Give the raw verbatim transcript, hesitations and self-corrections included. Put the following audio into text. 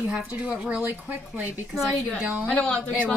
You have to do it really quickly because if you No, you do it. don't, I don't want three it will.